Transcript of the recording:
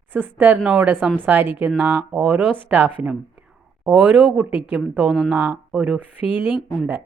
സിസ്റ്ററിനോട് സംസാരിക്കുന്ന ഓരോ സ്റ്റാഫിനും ഓരോ കുട്ടിക്കും തോന്നുന്ന ഒരു ഫീലിംഗ് ഉണ്ട്.